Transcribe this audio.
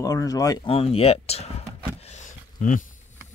Orange light on yet.